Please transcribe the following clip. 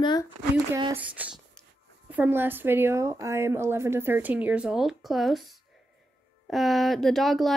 You guessed from last video, I am 11 to 13 years old. Close. The dog.